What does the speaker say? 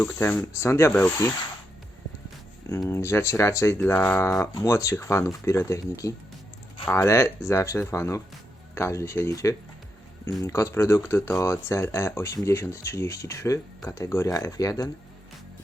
Produktem są diabełki. Rzecz raczej dla młodszych fanów pirotechniki, ale zawsze fanów, każdy się liczy. Kod produktu to CLE 8033, kategoria F1.